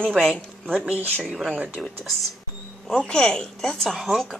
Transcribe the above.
Anyway, let me show you what I'm going to do with this. Okay, that's a hunk.